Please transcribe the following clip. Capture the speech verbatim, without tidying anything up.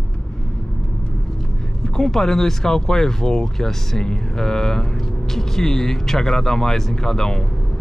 E comparando esse carro com a Evoque, assim, o uh, que que te agrada mais em cada um?